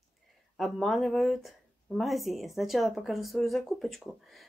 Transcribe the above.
Обманывают в магазине. Сначала покажу свою закупочку.